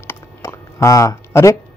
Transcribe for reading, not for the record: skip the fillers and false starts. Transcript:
हाँ, अरे।